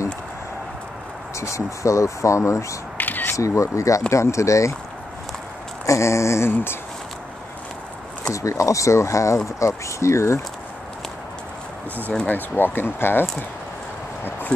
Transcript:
To some fellow farmers, see what we got done today. And because we also have up here, this is our nice walking path. I